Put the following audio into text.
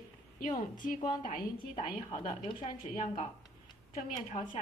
用激光打印机打印好的硫酸纸样稿，正面朝下。